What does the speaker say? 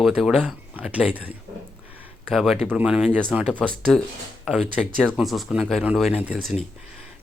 పోతే కూడా అట్లే అవుతుంది. కాబట్టి ఇప్పుడు మనం ఏం చేస్తామంటే ఫస్ట్ అవి చెక్ చేసుకొని చూసుకున్నాక రెండు పోయినాయని తెలిసినాయి.